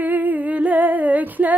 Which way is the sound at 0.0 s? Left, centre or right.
Right.